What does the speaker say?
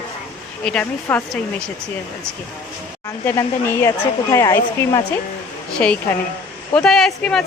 এটা আমি first time এসেছি আজকে। আনতে টানতে নিয়ে যাচ্ছে, কোথায় আইসক্রিম আছে সেইখানে। কোথায় আইসক্রিম আছে?